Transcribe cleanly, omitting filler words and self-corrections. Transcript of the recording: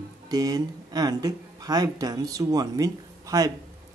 10 and 5 times 1 mean 5.